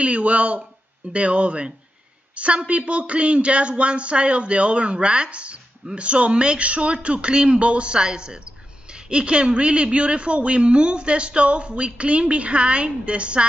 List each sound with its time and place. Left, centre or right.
0.0 s a woman's voice: right